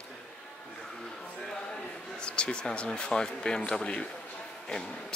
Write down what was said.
It's a 2005 BMW M.